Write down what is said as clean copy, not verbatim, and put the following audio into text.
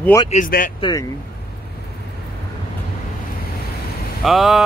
What is that thing?